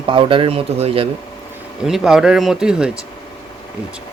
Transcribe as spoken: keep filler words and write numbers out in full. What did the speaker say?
পাউডারের মতো হয়ে যাবে, এমনি পাউডারের মতোই হয়েছে। এই।